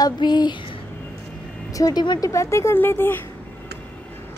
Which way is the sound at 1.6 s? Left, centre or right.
Left.